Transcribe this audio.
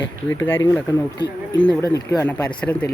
വീട്ടുകാര്യങ്ങളൊക്കെ നോക്കി ഇന്നിവിടെ നിൽക്കുകയാണ്. പരിസരം.